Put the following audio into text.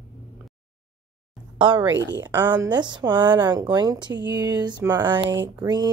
Alrighty, on this one, I'm going to use my green